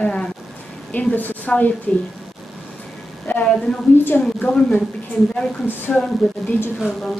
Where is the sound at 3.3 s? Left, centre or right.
Left.